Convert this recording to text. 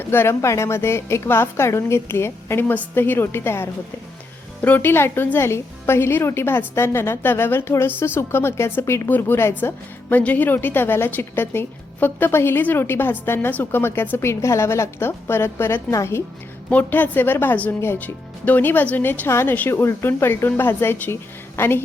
गरम पाण्यामध्ये एक वाफ काढून घेतली आहे आणि मस्त ही रोटी तयार होते. रोटी लाटून झाली. पहिली रोटी भाजताना ना तव्यावर थोडंसं सुकं मक्याचं पीठ भुरभुरायचं, म्हणजे ही रोटी तव्याला चिकटत नाही. फक्त पहिलीच रोटी भाजताना सुकं मक्याचं पीठ घालावं लागतं, परत परत नाही. मोठ्या आचेवर भाजून घ्यायची. दोन्ही बाजूने छान अशी उलटून पलटून भाजायची आणि.